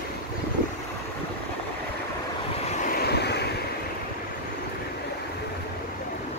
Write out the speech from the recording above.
(no speech)